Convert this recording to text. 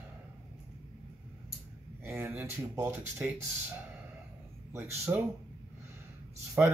And into Baltic states, like so. Fighter.